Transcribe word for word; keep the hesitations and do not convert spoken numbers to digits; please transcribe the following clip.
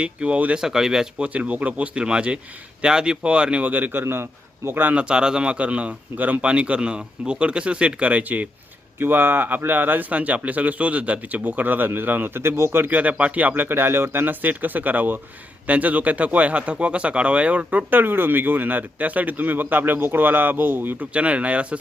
किंवा उद्या सकाळी बॅच पोचेल, बोकडं पोचतील माझे. त्याआधी फवारणी वगैरे करणं, बोकडांना चारा जमा करणं, गरम पाणी करणं, बोकड कसं सेट करायचे किंवा आपल्या राजस्थानचे आपले सगळे सोजत जातीचे बोकड राहतात मित्रांनो, तर ते बोकड किंवा त्या पाठी आपल्याकडे आल्यावर त्यांना सेट कसं करावं, त्यांचा जो काही थकवा आहे हा थकवा कसा काढावा, यावर टोटल व्हिडिओ मी घेऊन येणार आहे. त्यासाठी तुम्ही फक्त आपल्या बोकडवाला भाऊ यूट्यूब चॅनल आहे ना, याला.